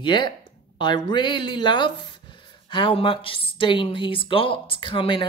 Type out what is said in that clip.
Yep, I really love how much steam he's got coming